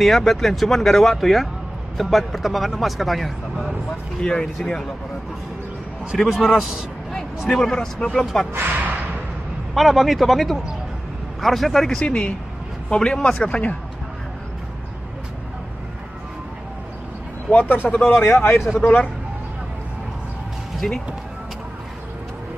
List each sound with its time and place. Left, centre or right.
0.0 s speech: centre
4.2 s speech: centre
6.3 s a man's voice: centre
7.4 s speech: centre
8.5 s a sound: right
9.8 s speech: centre
12.0 s speech: left
17.5 s a man's voice: left
18.8 s speech: left
20.8 s speech: centre